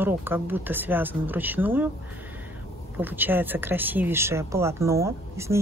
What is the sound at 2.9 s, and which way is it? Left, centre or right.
Speech, centre.